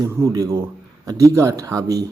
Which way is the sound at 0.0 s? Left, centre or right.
Right.